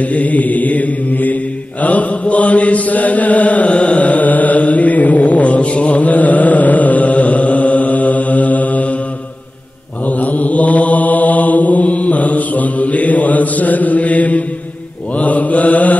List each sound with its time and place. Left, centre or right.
0.0 s mantra: left
10.0 s mantra: left